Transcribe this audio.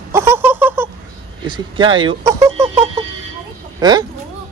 इसी क्या है ये? हैं?